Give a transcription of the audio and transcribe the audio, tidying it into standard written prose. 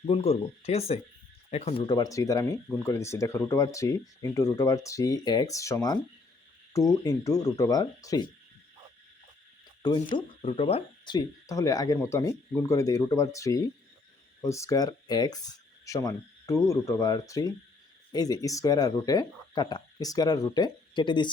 গুণ করব, ঠিক আছে? এখন root over three দ্বারা আমি গুণ করে দিচ্ছি। দেখো, root over three into root over three x সমান two into root over three, two into root over three। তাহলে আগের মতো আমি গুণ করে দিই। Root over three whole square x সমান two root over three. এই যে স্কোয়ার আর রুটে কাটা, স্কোয়ার আর রুটে কেটে দিচ্ছি।